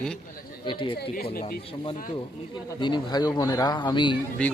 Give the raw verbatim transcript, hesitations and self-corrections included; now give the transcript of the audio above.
এটি একটি কল্যাণ। সম্মানিত দিনী ভাই ও বোনেরা, আমি।